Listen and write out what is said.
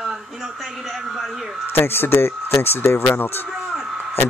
You know, thank you to everybody here. Thanks to Dave Reynolds. And